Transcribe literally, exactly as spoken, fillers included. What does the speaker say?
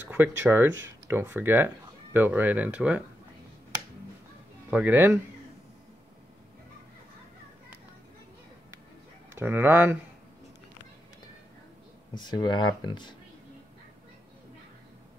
Quick charge, don't forget, built right into it. Plug it in, turn it on. Let's see what happens.